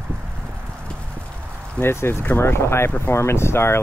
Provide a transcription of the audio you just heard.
This is commercial high performance Starlink.